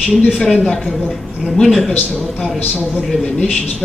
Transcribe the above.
Și indiferent dacă vor rămâne peste hotare sau vor reveni, și sper